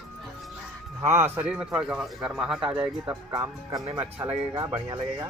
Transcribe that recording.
हाँ, शरीर में थोड़ा गर्माहट आ जाएगी, तब काम करने में अच्छा लगेगा, बढ़िया लगेगा।